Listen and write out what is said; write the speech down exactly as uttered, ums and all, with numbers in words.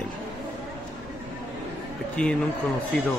Aquí en un conocido.